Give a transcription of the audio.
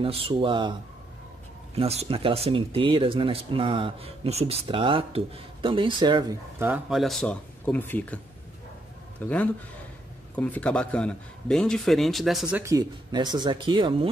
Naquelas sementeiras, né, no substrato, também serve, tá? Olha só como fica. Tá vendo? Como fica bacana. Bem diferente dessas aqui. Nessas aqui, ó,